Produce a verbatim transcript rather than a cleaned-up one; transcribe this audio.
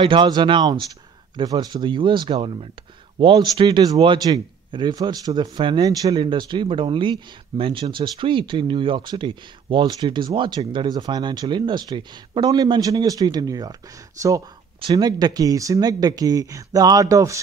White House announced refers to the U S government. Wall Street is watching refers to the financial industry, but only mentions a street in New York City. Wall Street is watching, that is the financial industry, but only mentioning a street in New York. So synecdoche, synecdoche, the art of